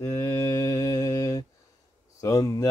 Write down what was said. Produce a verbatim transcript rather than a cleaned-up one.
Son.